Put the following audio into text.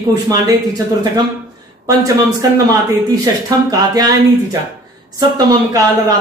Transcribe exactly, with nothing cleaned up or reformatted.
कूष्मांडेति चतुर्थकं, पंचमं स्कंदमातेति, षष्ठं कात्यायनीति च, सप्तमं कालरा।